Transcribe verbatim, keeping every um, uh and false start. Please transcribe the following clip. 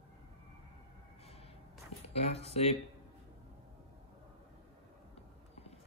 Gác xếp.